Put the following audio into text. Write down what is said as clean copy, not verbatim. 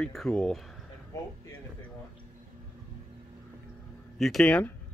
Cool. And vote in if they want. You can?